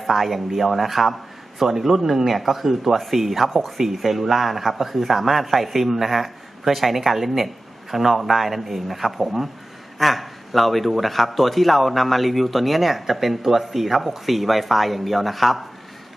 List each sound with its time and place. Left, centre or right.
0.0 s a man's voice: centre